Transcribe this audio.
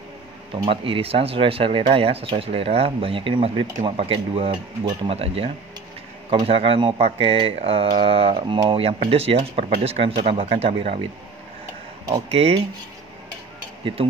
Tomat irisan sesuai selera ya, sesuai selera. Banyak ini Mas Brip cuma pakai 2 buah tomat aja. Kalau misalnya kalian mau pakai mau yang pedes ya, super pedes, kalian bisa tambahkan cabai rawit. Oke, ditunggu.